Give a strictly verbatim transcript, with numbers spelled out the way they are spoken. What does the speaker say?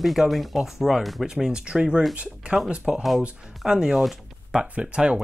Be going off-road, which means tree roots, countless potholes, and the odd backflip tail whip.